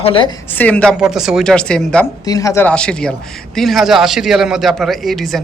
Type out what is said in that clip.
তাহলে সেম দাম পড়তেছে, ওইটার সেম দাম 3080 রিয়াল। 3080 রিয়ালের মধ্যে আপনারা এই ডিজাইন।